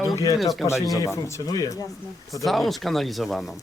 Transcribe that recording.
Drugi etap Paszynie nie funkcjonuje. Całą skanalizowaną.